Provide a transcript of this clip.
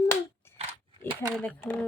এখানে দেখো।